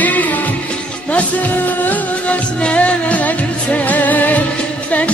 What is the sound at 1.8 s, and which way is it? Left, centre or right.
Music, left.